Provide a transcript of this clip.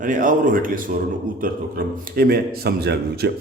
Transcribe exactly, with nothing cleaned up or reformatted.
અને અવરોહ એટલે સ્વરોનો ઉતરતો ક્રમ, એ મેં સમજાવ્યું છે.